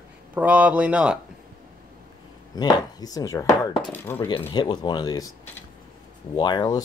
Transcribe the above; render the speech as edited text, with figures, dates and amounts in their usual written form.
Probably not. Man, these things are hard. I remember getting hit with one of these. Wireless.